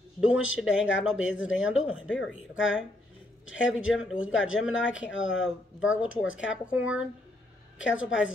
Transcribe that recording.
Doing shit they ain't got no business damn doing, period, okay? Heavy Gemini, you got Gemini, Virgo, Taurus, Capricorn, Cancer, Pisces.